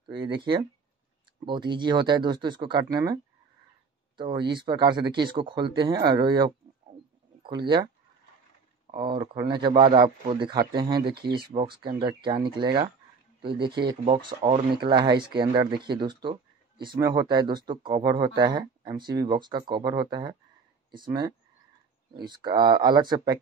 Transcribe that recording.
तो ये देखिए बहुत इजी होता है दोस्तों इसको काटने में। तो इस प्रकार से देखिए इसको खोलते हैं और ये खुल गया। और खोलने के बाद आपको दिखाते हैं, देखिए इस बॉक्स के अंदर क्या निकलेगा। तो ये देखिए एक बॉक्स और निकला है इसके अंदर। देखिए दोस्तों इसमें होता है दोस्तों कवर होता है, MCB box का कवर होता है। इसमें इसका अलग से पैक।